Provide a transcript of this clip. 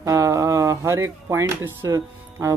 हर एक पॉइंट।